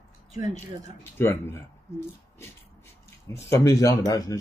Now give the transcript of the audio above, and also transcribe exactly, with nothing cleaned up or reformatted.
就爱吃这菜。就爱吃菜。嗯。蒜皮香里边。